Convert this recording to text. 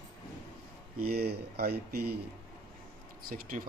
ये IP65।